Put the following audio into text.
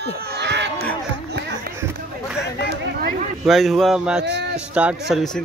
Guys हुआ match start, servicing.